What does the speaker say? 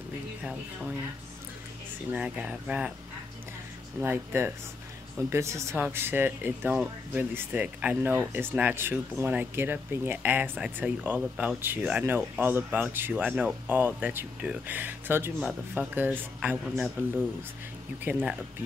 Leave California. See, now I got to rap like this. When bitches talk shit, it don't really stick. I know it's not true, but when I get up in your ass, I tell you all about you. I know all about you. I know all that you do. Told you motherfuckers, I will never lose. You cannot abuse.